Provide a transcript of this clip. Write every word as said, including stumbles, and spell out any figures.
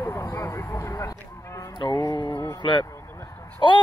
Oh, flip.